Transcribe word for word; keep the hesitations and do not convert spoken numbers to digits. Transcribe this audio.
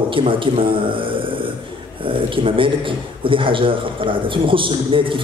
كيما كيما كيما مالك، وذي حاجة خارقة العادة. فيما يخص البنات كيف.